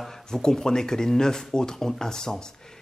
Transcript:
Vous comprenez que les 9 autres ont un sens.